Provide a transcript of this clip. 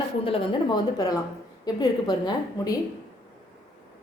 கூந்தலை வந்து நம்ம வந்து பெறலாம். எப்படி இருக்குது பாருங்கள் முடி.